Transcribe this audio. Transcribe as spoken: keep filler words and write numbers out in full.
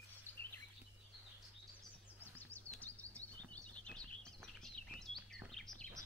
(no speech)